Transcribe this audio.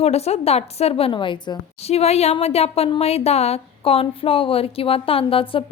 थोडंसं दाटसर बनवायचं. शिवाय यामध्ये आपण मैदा, कॉर्नफ्लॉवर किंवा तांदळाचं.